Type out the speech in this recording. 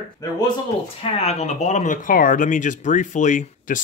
There was a little tag on the bottom of the card. Let me just briefly